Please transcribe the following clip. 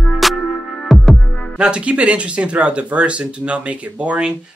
Now, to keep it interesting throughout the verse and to not make it boring,